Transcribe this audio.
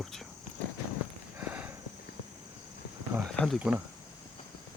없죠. 아, 산도 있구나.